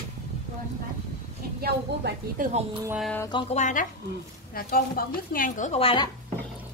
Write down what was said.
Quên em dâu của bà chị Tư Hùng, con của ba đó. Ừ. Là con của bà dứt ngang cửa cậu ba đó.